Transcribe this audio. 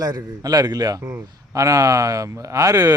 நல்லா இருக்கு. நல்லா இருக்கு இல்லையா? ஆனால் ஆறு.